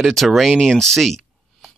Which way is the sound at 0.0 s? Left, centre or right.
Centre.